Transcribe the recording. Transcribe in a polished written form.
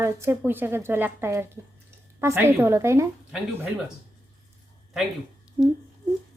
হচ্ছে পুঁই শাকের ঝোল একটাই আর কি। পাঁচটাই তো হলো, তাই না? Thank you very much, thank you.